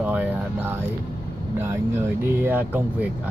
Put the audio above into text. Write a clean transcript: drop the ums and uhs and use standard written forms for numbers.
Rồi đợi đợi người đi công việc.